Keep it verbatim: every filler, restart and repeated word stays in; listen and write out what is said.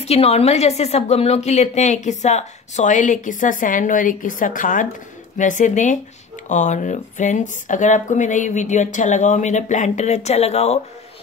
इसकी नॉर्मल जैसे सब गमलों की लेते हैं, एक हिस्सा सॉइल, एक हिस्सा सैंड और एक हिस्सा खाद, वैसे दें। और फ्रेंड्स, अगर आपको मेरा ये वीडियो अच्छा लगा हो, मेरा प्लांटर अच्छा लगा हो।